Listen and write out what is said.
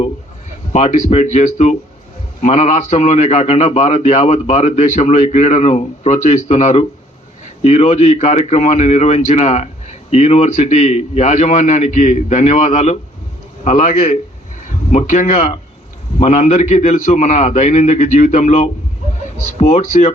Participate చేస్తూ మన రాష్ట్రంలోనే కాకుండా యావత్ భారతదేశంలో ఈ క్రీడను ప్రోత్సహిస్తున్నారు. ఈరోజు ఈ కార్యక్రమాన్ని నిర్వహించిన యూనివర్సిటీ యాజమాన్యానికి ధన్యవాదాలు. అలాగే ముఖ్యంగా మనందరికీ తెలుసు, మన దైనందిక జీవితంలో స్పోర్ట్స్ యొక్క